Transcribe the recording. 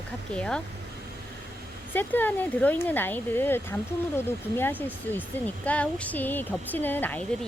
할게요. 세트 안에 들어있는 아이들 단품으로도 구매하실 수 있으니까 혹시 겹치는 아이들이